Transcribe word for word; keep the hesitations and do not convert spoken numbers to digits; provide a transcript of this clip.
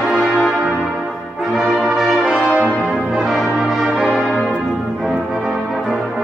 (no speech)